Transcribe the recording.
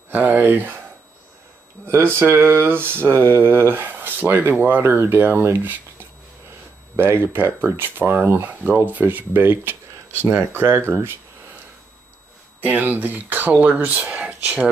Hi, this is a slightly water damaged bag of Pepperidge Farm Goldfish Baked Snack Crackers in the colors